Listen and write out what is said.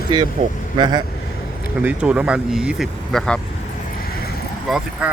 JM6 นะฮะ คันนี้จูนน้ำมัน E20 นะครับ ล้อ 15